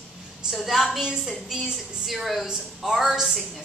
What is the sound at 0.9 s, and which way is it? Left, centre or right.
A woman's voice, centre.